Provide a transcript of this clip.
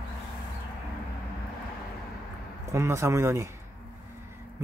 こんな寒いのに。